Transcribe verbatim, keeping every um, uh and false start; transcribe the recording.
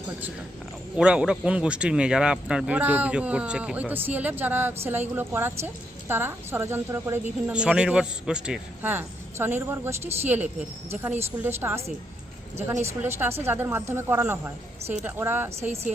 হচ্ছিল। ওরা ওরা কোন গোষ্ঠীর মেয়ে যারা আপনার বিরুদ্ধে ওরা অভিযোগ করছে? কি ওই তো সিএলএফ যারা সেলাইগুলো করাচ্ছে, তারা ষড়যন্ত্র করে বিভিন্ন মেয়েদেরকে- স্বনির্ভর গোষ্ঠীর? হ্যাঁ, স্বনির্ভর গোষ্ঠী সিএলএফের, যেখানে স্কুল ড্রেসটা আসে, যেখানে স্কুল ড্রেসটা আসে, যাদের মাধ্যমে করানো হয়, সেইটা ওরা সেই।